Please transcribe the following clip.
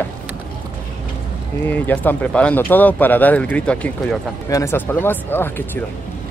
Y ya están preparando todo para dar el grito aquí en Coyoacán. Vean esas palomas, ¡ah, qué chido!